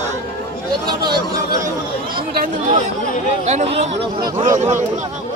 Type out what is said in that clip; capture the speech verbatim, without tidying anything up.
তুমি ডাইনে।